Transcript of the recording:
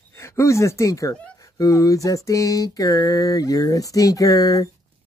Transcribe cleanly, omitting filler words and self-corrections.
Who's a stinker? Who's a stinker? You're a stinker.